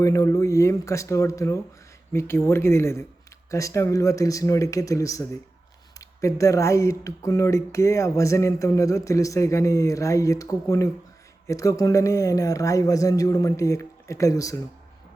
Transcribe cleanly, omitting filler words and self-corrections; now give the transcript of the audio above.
పోయిన వాళ్ళు ఏం కష్టపడుతున్నారో మీకు ఎవరికి తెలియదు. కష్టం విలువ తెలిసినోడికే తెలుస్తుంది. పెద్ద రాయి ఎత్తుకున్నోడికే ఆ వజన్ ఎంత ఉన్నదో తెలుస్తుంది. కానీ రాయి ఎత్తుకోకుండానే ఆయన రాయి వజన్ చూడమంటే ఎట్లా చూస్తాడు?